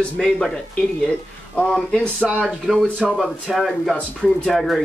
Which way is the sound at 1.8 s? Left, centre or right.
Centre.